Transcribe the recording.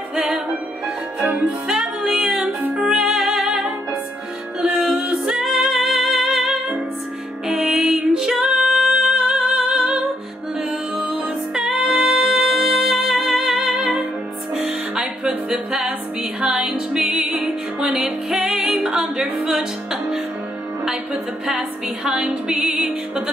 Them from family and friends. Loose ends, angel, loose ends. I put the past behind me when it came underfoot. I put the past behind me, but the